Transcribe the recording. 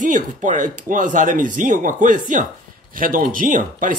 Com umas aramezinhas, alguma coisa assim, ó. Redondinha, parecia.